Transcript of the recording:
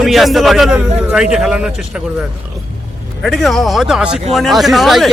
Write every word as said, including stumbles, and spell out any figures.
আসতে পারে। রাইটে খেলানোর চেষ্টা করবে হয়তো। এটাকে হ- হয়তো আশিক কুরুনিয়ানকে নামাবে। আশিস রায়কে।